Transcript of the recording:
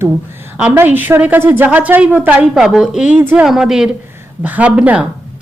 আমরা ঈশ্বরের কাছে যা চাইবো তাই পাবো, এই যে আমাদের ভাবনা।